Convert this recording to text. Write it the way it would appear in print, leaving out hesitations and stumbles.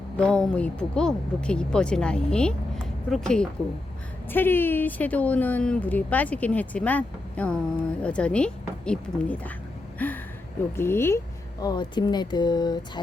너무 이쁘고 이렇게 이뻐진 아이 이렇게 있고, 체리 섀도우는 물이 빠지긴 했지만 여전히 이쁩니다. 여기 딥레드 잘.